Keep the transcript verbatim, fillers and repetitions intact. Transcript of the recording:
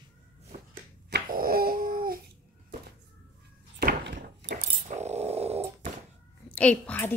এই পা।